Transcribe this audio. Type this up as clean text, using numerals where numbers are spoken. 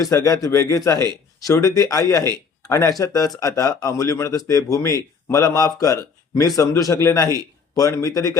सगळ्यात वेगळीच आहे, शेवटी ती आई आहे. आणि अशातच आता अमोली म्हणत असते, भूमी, मला माफ कर, मी समजू शकले नाही, पण मी तरी.